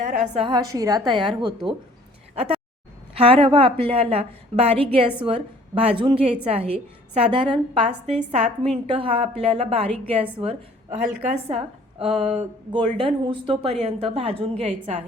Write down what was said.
असा हा शिरा तयार होतो. आता हा रवा आपल्याला बारीक गॅसवर भाजून घ्यायचा आहे. साधारण 5 ते 7 मिनटं हा आपल्याला बारीक गॅसवर हलकासा गोल्डन होऊस्तोपर्यंत भाजून घ्यायचा आहे.